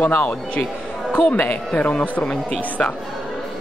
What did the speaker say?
Oggi, com'è per uno strumentista?